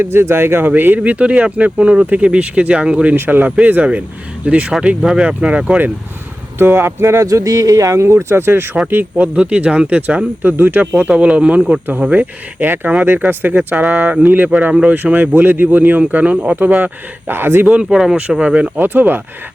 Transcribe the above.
যে জায়গা হবে এর ভিতরেই আপনি 15 থেকে 20 কেজি আঙ্গুর ইনশাল্লাহ পেয়ে যাবেন, যদি সঠিকভাবে আপনারা করেন। তো আপনারা যদি এই আঙ্গুর চাষের সঠিক পদ্ধতি জানতে চান তো দুইটা পথ অবলম্বন করতে হবে। এক, আমাদের কাছ থেকে চারা নিলে পরে আমরা ওই সময় বলে দিব নিয়মকানুন, অথবা আজীবন পরামর্শ পাবেন, অথবা